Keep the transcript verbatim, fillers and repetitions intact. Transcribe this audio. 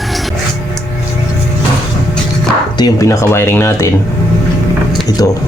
Ito yung pinaka-wiring natin. Ito.